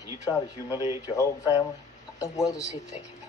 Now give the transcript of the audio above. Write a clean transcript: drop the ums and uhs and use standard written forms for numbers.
You try to humiliate your whole family? What the world is he thinking?